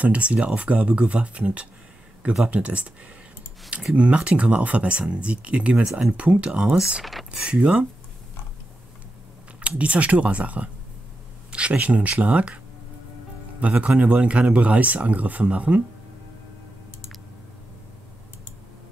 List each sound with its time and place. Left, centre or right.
0.0 s speech: right
3.9 s speech: centre
7.2 s speech: centre
9.6 s speech: right
13.6 s speech: right